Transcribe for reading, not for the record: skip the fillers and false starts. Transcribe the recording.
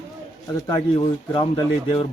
ಅದಕ್ಕಾಗಿ ಈ ಗ್ರಾಮದಲ್ಲಿ ದೇವರು.